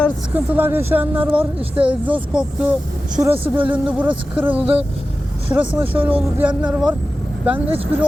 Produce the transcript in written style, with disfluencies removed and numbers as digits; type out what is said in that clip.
Sıkıntılar yaşayanlar var. İşte egzoz koptu, şurası bölündü, burası kırıldı, şurasına şöyle oldu diyenler var. Ben de hiçbiri